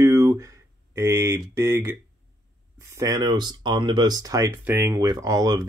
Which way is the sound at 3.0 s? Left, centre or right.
Centre.